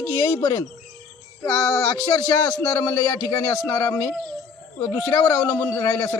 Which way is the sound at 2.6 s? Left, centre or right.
Left.